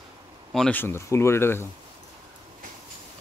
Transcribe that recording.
অনেক সুন্দর। ফুল বডিটা দেখো।